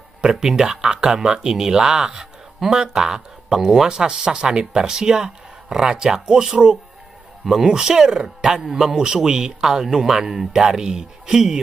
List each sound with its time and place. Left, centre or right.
0.3 s speech: centre